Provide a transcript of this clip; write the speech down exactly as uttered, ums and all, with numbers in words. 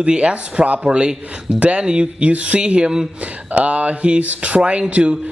The S properly. Then you, you see him, uh, he's trying to.